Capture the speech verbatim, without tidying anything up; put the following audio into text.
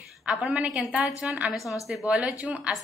ଆପଣମାନେ କେନ୍ତା ଅଛନ୍? ଆମେ ସମସ୍ତେ ଭଲ୍ ଅଛୁଁ। ଆଶା।